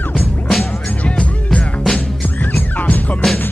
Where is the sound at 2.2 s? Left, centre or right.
Left.